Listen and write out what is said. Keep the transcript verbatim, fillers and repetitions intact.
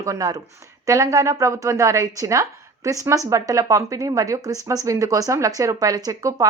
పాల్గొన్నారు. తెలంగాణ ప్రభుత్వం ద్వారా ఇచ్చిన క్రిస్మస్ బట్టల పంపిణీ మరియు క్రిస్మస్ విందు కోసం లక్ష రూపాయల చెక్కు.